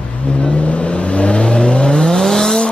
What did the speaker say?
(no speech)